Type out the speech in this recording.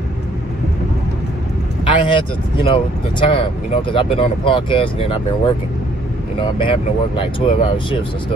I had to, you know, the time, you know, because I've been on the podcast and then I've been working. You know, I've been having to work like 12-hour shifts and stuff.